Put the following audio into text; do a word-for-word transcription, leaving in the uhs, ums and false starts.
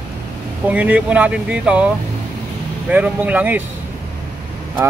Kung hinipo natin dito, meron pong langis.